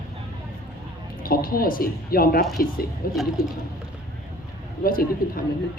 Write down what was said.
ขอโทษสิ ยอมรับผิดสิว่าสิ่งที่คุณทำนั้นมัน